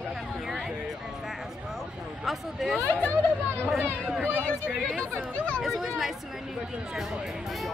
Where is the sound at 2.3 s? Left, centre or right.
Centre.